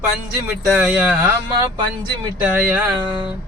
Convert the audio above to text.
பஞ்சு மிட்டாயா, ஆமா பஞ்சு மிட்டாயா.